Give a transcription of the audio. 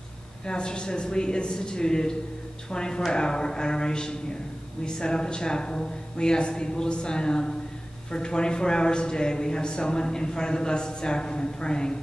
The pastor says, we instituted 24-hour adoration here. We set up a chapel. We ask people to sign up for 24 hours a day. We have someone in front of the Blessed Sacrament praying.